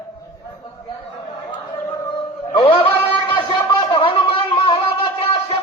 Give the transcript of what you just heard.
वा बरं एकदा शपथ हनुमान महाराजाच्या.